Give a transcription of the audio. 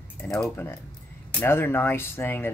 and open it. Another nice thing that